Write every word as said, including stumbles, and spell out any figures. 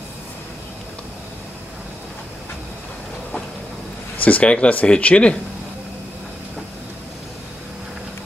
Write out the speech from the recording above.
Vocês querem que nós se retire?